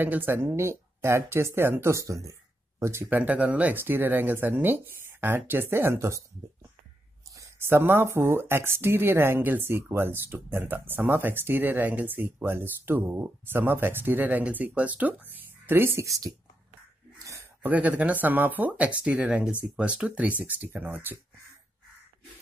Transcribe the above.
Angles అన్నీ add చేస్తే ఎంత వస్తుంది? వచ్చి పెంటగాన్లో ఎక్స్టీరియర్ యాంగిల్స్ అన్నీ యాడ్ చేస్తే ఎంత వస్తుంది? Sum of exterior angles equals to ఎంత? Sum of exterior angles equals to, sum of exterior angles equals to 360. Okay కదా కన్నా, sum of exterior angles equals to 360 కన్నా వచ్చి.